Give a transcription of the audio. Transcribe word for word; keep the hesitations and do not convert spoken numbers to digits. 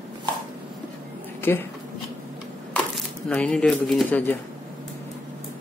Oke. Nah, ini dia begini saja.